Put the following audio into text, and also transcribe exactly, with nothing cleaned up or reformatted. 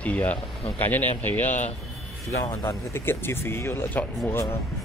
Thì uh, cá nhân em thấy uh, chúng ta hoàn toàn tiết kiệm chi phí lựa chọn mua.